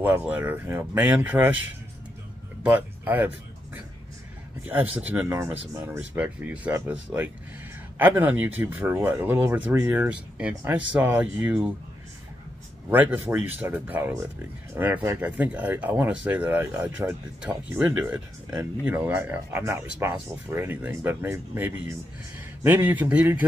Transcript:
Love letter, you know, man crush. But I have such an enormous amount of respect for you, Ceppas. Like, I've been on YouTube for what, a little over 3 years, and I saw you right before you started powerlifting. As a matter of fact, I think I want to say that I tried to talk you into it, and you know, I'm not responsible for anything, but maybe you competed.